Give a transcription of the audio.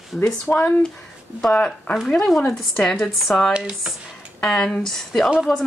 This one, but I really wanted the standard size, and the olive wasn't